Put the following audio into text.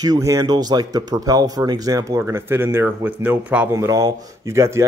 Q handles like the Propel, for an example, are going to fit in there with no problem at all. You've got the